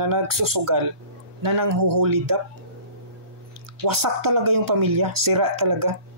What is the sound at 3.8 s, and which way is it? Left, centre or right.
Speech, right.